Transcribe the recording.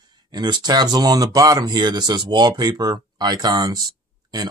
And there's tabs along the bottom here that says wallpaper, icons, and